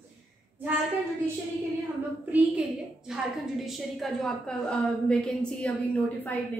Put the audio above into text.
Jharkhand judiciary के लिए हम लोग प्री के लिए झारखंड जुडिशरी का जो आपका वैकेंसी अभी नोटिफाइड।